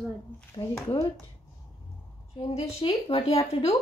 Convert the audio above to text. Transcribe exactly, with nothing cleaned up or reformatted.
Very good. So in this sheet, what you have to do?